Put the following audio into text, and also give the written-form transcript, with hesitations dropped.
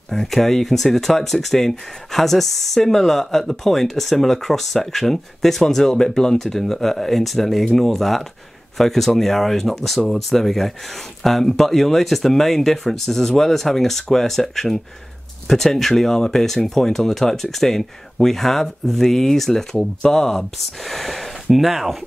Okay, you can see the Type 16 has a similar, at the point, a similar cross section. This one's a little bit blunted, incidentally, ignore that. Focus on the arrows, not the swords. There we go. But you'll notice the main difference is, as well as having a square section, potentially armor-piercing point on the Type 16, we have these little barbs. Now,